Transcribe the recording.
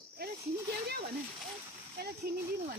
यसलाई छिमी देऊ भने, यसलाई छिमी दिनु।